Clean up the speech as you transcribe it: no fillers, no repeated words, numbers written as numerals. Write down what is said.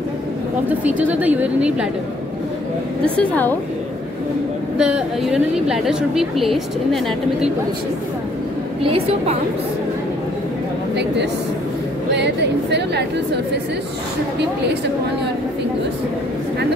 Of the features of the urinary bladder. This is how the urinary bladder should be placed in the anatomical position. Place your palms like this, where the inferolateral surfaces should be placed upon your fingers and the